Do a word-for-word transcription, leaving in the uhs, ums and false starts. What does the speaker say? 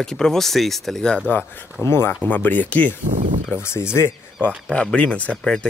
Aqui pra vocês, tá ligado? Ó, vamos lá, vamos abrir aqui pra vocês verem. Ó, pra abrir, mano, você aperta